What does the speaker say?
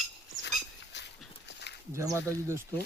જય માતાજી દોસ્તો.